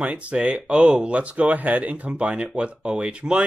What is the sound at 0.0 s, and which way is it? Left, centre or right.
Speech, right.